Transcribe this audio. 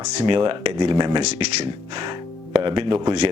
Asimile edilmemiz için.